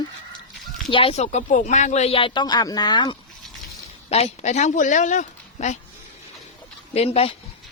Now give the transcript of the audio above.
ยายสกปรกมากเลย ยายต้องอาบน้ำ ไป ไปทางพุ่นเร็วเร็วไป เบนไป